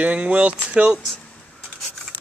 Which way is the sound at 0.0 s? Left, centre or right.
Right.